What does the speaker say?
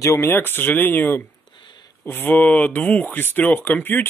Где у меня, к сожалению, в двух из трех компьютеров.